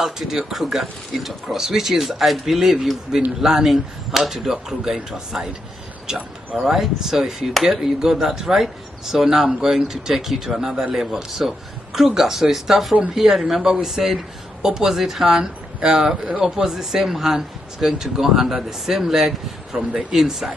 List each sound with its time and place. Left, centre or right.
0.0 s speech: centre
6.6 s speech: centre